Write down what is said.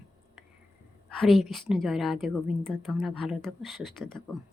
হরে কৃষ্ণ, জয় রাধে গোবিন্দ। তোমরা ভালো থাকো, সুস্থ থাকো।